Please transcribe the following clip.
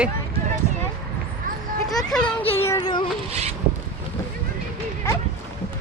Hadi bakalım, geliyorum.